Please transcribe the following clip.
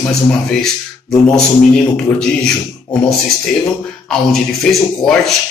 Mais uma vez do nosso menino prodígio, o nosso Estevão, aonde ele fez o corte.